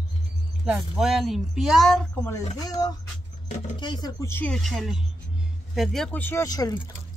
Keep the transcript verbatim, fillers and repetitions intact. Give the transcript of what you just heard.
Las voy a limpiar, como les digo. ¿Qué hice el cuchillo, Chele? Perdí el cuchillo, Chelito.